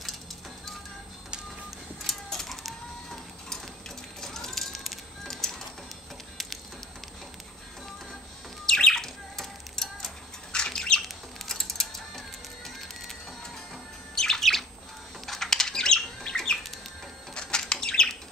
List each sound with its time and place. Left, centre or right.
2.0 s bird: centre
4.2 s a sound: centre
8.6 s bird: centre
11.0 s a sound: centre
14.1 s bird: centre
15.2 s rodents: centre
16.3 s bird: centre